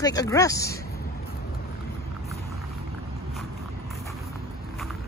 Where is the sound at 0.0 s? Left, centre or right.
Centre.